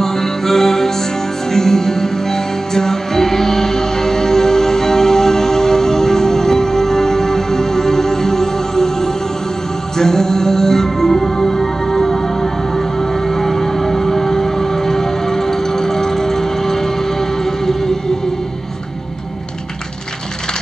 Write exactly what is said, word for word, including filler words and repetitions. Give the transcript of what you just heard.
Peut souffrir d'amour. D'amour.